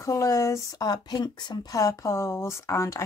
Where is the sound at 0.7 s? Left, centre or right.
Left.